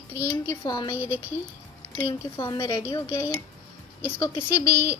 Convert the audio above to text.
Cream की form है, ये देखिए क्रीम की फॉर्म में रेडी हो गया ये। इसको किसी भी